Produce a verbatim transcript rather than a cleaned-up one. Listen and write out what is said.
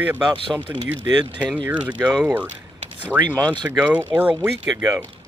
About something you did ten years ago or three months ago or a week ago.